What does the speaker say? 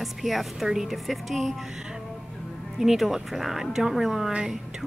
SPF 30 to 50. You need to look for that. Don't rely